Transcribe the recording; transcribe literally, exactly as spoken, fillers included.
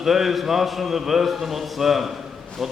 Людей з нашим Небесним Отцем.